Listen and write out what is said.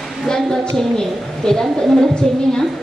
Dan tok cengeng. Okay, dan tok nya madah cengeng ah.